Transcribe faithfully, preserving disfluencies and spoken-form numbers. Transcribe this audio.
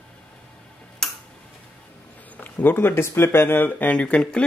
Go to the display panel and you can click.